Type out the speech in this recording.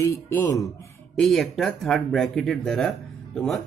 এই এম, এই একটা থার্ড ব্র্যাকেটের দ্বারা তোমার।